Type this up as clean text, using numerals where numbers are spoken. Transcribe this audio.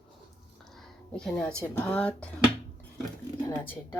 এখানে আছে ভাত, এখানে আছে।